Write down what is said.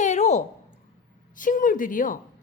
실제로 식물들이요.